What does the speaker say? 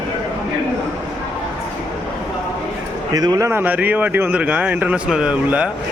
இது உள்ள நான் நிறைய வாட்டி வந்திருக்கேன் இன்டர்நேஷ்னல் உள்ள.